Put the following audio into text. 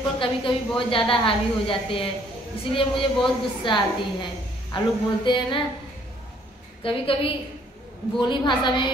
पर कभी कभी बहुत ज़्यादा हावी हो जाते हैं, इसीलिए मुझे बहुत गुस्सा आती है। और लोग बोलते हैं ना, कभी कभी बोली भाषा में।